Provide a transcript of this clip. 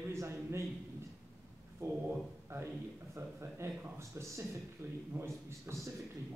There is a need for aircraft specifically, noise to be specifically